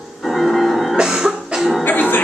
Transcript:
Everything.